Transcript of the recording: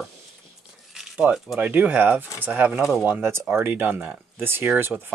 But what I do have is I have another one that's already done that. This here is what the